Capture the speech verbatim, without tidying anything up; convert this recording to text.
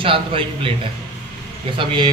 शांत भाई की प्लेट है ये सब। ये।